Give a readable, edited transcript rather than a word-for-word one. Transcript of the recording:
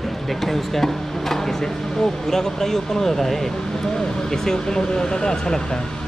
देखते हैं उसका कैसे वो पूरा का पूरा ही ओपन हो जाता है। ऐसे ओपन हो जाता है तो अच्छा लगता है।